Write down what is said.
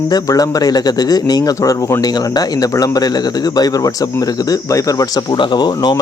இந்த விளம்பர இலக்கத்துக்கு நீங்கள் தொடர்பு கொண்டீங்கன்னா இந்த விளம்பர இலக்கத்துக்கு வைபர் வாட்ஸ்அப்பும் இருக்குது. Wiper WhatsApp ஊடாகவோ normal.